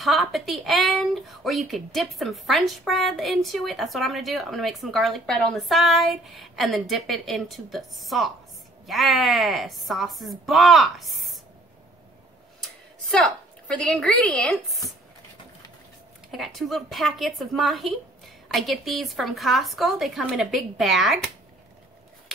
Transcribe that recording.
Top at the end, or you could dip some French bread into it. That's what I'm gonna do. I'm gonna make some garlic bread on the side and then dip it into the sauce. Yes, sauce is boss. So for the ingredients, I got two little packets of mahi. I get these from Costco. They come in a big bag.